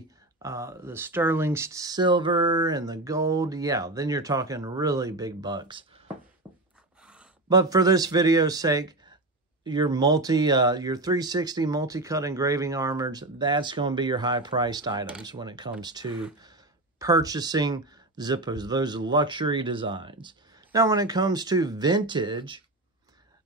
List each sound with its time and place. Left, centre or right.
0.4 s speech: centre
6.4 s a sound: centre
7.4 s speech: centre